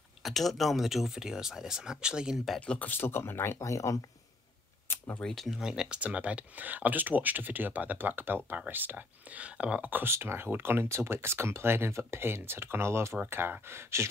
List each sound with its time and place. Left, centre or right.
0.2 s speech: centre
2.3 s speech: centre
2.6 s speech: left
2.9 s speech: left
3.5 s speech: left
4.9 s speech: left
5.2 s speech: centre
5.6 s speech: centre; by 10.1 s right
10.1 s speech: right